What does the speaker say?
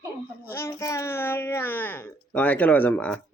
অঁ, একেলগে যাম, আহ।